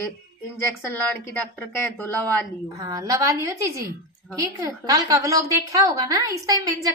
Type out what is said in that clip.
Injection लाण की doctor कहे तो लवा लियो। हाँ, लवा लियो जीजी। हाँ। ठीक, कल का व्लॉग देखा होगा ना, इस टाइम।